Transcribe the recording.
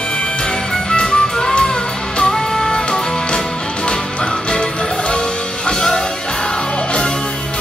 Well, maybe they're hunger down.